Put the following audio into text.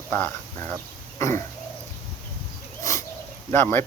ต้านะครับ ด้ามไม้